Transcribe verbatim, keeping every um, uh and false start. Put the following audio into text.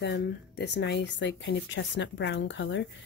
Them this nice, like, kind of chestnut brown color.